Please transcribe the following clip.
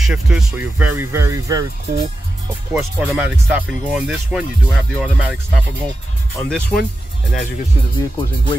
Shifters, so you're very, very, very cool. Of course, automatic stop and go on this one. You do have the automatic stop and go on this one. And as you can see, the vehicle is in great